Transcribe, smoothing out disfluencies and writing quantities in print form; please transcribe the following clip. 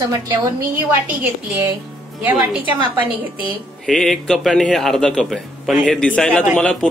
म्हटल्यावर मी ही वाटी घेतली आहे, या वाटीच्या मापाने घेते. हे 1 कप आणि हे अर्धा कप आहे, पण हे दिसायला तुम्हाला.